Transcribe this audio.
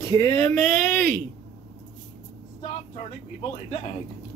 Kimmy! Stop turning people into egg.